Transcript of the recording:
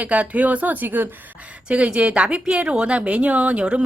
되어서 지금 제가 이제 나비 피해를 워낙 매년 여름.